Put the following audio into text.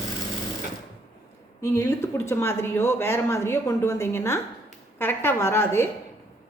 நீங்கள் இழுத்து பிடிச்ச மாதிரியோ வேறு மாதிரியோ கொண்டு வந்தீங்கன்னா கரெக்டாக வராது.